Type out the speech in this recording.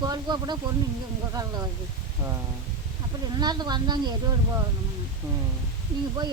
கோழி கூப்பிட பொண்ணு இங்கே உங்கள் காலில் வருது. அப்புறம் இந்நேரத்துக்கு வந்தாங்க எதோடு போகணும்னு. நீங்கள் போய்.